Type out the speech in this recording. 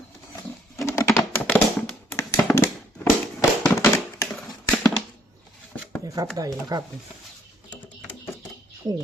นี่ครับ ได้แล้วครับ